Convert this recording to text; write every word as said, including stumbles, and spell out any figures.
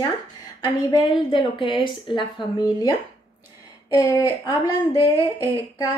A nivel de lo que es la familia, eh, hablan de eh,